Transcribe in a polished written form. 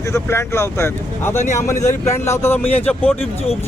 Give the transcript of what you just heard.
तिथं प्लॅन्ट लावतायत. अदानी अंबानी जरी प्लॅन लावतात, मग यांच्या पोट.